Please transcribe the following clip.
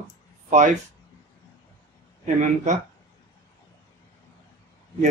5 mm का।